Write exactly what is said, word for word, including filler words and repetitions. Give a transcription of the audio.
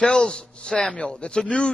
Tells Samuel. It's a new